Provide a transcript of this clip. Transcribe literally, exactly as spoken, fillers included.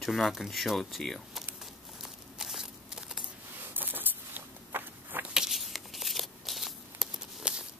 Which I'm not gonna show it to you.